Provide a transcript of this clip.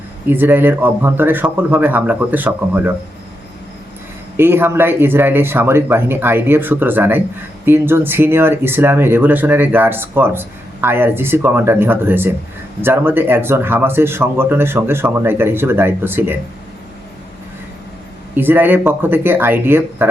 ইসরায়েলের অভ্যন্তরে সফলভাবে হামলা করতে সক্ষম হলো। এই হামলায় ইসরায়েলের সামরিক বাহিনী আইডিএফ সূত্র জানায়, তিনজন senior Islami Revolutionary Guards Corps IRGC commander নিহত হয়েছেন, যার মধ্যে একজন হামাসের সংগঠনের সঙ্গে সমন্বয়কারী হিসেবে দায়িত্ব ছিলেন। ইসরায়েলের পক্ষ থেকে আইডিএফ তারা